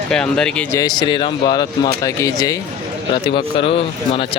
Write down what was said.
Okay, అందరికీ జై శ్రీరామ్, భారత్ మాతాకి జై. ప్రతి ఒక్కరూ మన.